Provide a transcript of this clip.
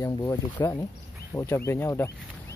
Yang bawa juga nih. Oh, cabenya udah.